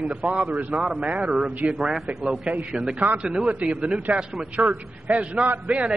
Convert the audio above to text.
The Father is not a matter of geographic location. The continuity of the New Testament church has not been